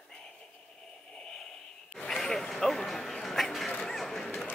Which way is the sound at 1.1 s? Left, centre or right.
Centre.